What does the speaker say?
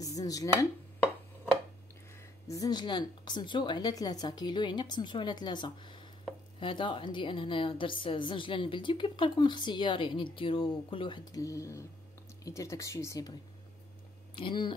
الزنجلان قسمته على 3 كيلو، يعني قسمته على 3. هذا عندي أنا هنا درت الزنجلان البلدي، وكيبقى لكم الاختيار، يعني ديروا كل واحد يدير داكشي اللي تيبغي. يعني.